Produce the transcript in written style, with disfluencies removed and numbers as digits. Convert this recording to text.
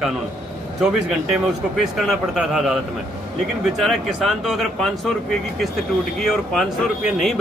कानून 24 घंटे में उसको पेश करना पड़ता था अदालत में। लेकिन बेचारा किसान तो अगर 500 रुपये की किस्त टूट गई और 500 रुपये नहीं।